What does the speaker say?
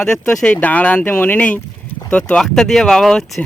আমাদের তো সেই ডাঁড় আনতে মনে নেই, তো তক্তা দিয়ে বাবা হচ্ছে।